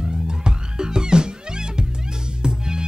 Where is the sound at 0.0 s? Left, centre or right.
Right.